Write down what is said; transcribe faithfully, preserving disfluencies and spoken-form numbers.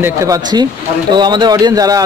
দেখতে পাচ্ছি। তো আমাদের অডিয়েন্স যারা।